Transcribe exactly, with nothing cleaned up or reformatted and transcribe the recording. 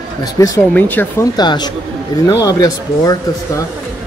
Mas pessoalmente é fantástico. Ele não abre as portas, tá?